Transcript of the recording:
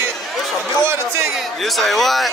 Quarter ticket. You say what?